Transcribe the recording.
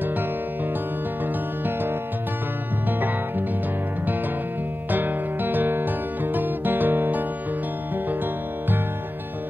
(no speech)